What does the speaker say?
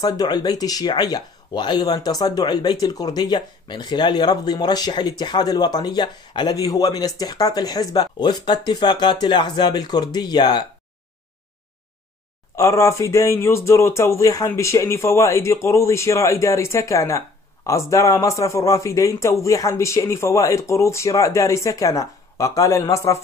تصدع البيت الشيعي وأيضا تصدع البيت الكردي من خلال رفض مرشح الاتحاد الوطني الذي هو من استحقاق الحزب وفق اتفاقات الأحزاب الكردية. الرافدين يصدر توضيحا بشأن فوائد قروض شراء دار سكن. أصدر مصرف الرافدين توضيحا بشأن فوائد قروض شراء دار سكن، وقال المصرف.